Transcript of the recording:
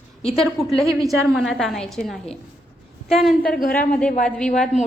इतर कुठलेही विचार मनात आणायचे नाही. त्यानंतर घरामध्ये वादविवाद.